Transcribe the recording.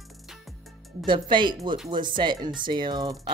The fate was set and sealed.